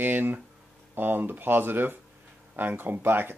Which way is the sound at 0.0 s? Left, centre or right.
Right.